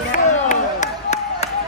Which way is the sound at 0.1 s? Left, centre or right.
Centre.